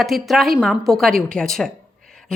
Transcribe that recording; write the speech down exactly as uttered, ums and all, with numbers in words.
ત્રાહિમામ પોકારી ઉઠ્યા છે.